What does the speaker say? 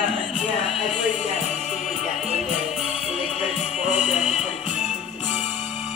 Yeah, I believe that to see what that when they cut squirrels, they have to cut.